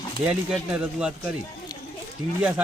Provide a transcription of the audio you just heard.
ડેલિગેટને રજૂઆત કરી, ટીડીયા.